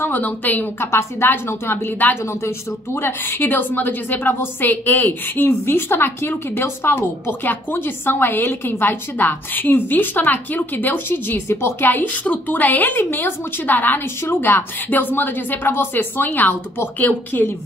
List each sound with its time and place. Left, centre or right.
0.1 s a woman's voice: left
0.7 s a woman's voice: left
11.9 s a woman's voice: left